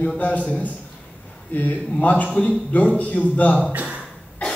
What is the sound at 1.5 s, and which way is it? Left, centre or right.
A man's voice, left.